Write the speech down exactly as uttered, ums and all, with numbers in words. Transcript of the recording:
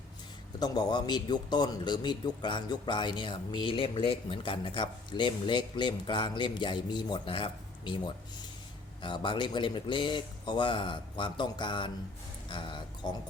ก็ต้องบอกว่ามีดยุคต้น หรือมีดยุคกลางยุคปลายเนี่ยมีเล่มเล็กเหมือนกันนะครับ เล่มเล็ก เล่มกลางเล่มใหญ่มีหมดนะครับ มีหมด บางเล่มก็เล่มเล็กๆ เพราะว่าความต้องการ ของ